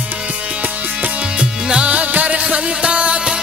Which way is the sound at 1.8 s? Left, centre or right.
Right.